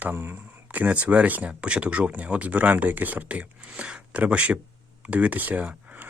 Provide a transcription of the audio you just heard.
Там кінець вересня, початок жовтня. От збираємо деякі сорти. Треба ще дивитися.